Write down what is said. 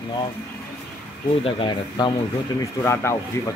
9. Cuida, galera. Tamo junto, misturado ao vivo.